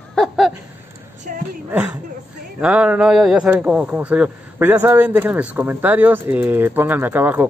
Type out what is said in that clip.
Charlie, no es grosero. No, no, no, ya saben cómo soy yo. Pues ya saben, déjenme sus comentarios, pónganme acá abajo.